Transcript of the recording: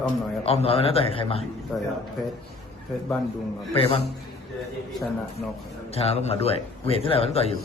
อ้อมน้อยครับ อ้อมน้อยวันนั้นต่อยใครมา ต่อยกับเพชรบ้านดุงครับ เปย์บ้าง ชนะนอกครับ ชนะลงมาด้วย เวทเท่าไหร่วันนั้นต่อยอยู่